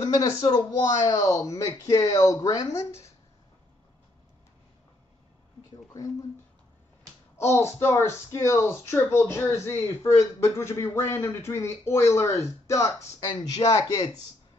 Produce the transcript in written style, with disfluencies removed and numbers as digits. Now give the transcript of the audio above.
The Minnesota Wild, Mikael Granlund. Mikael Granlund. All-Star Skills triple jersey for, but which will be random between the Oilers, Ducks, and Jackets.